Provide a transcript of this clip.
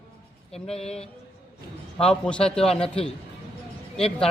એમને એ ભાવ પોસાય તેવા નથી. એક.